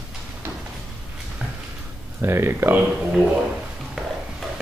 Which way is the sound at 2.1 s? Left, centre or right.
Right.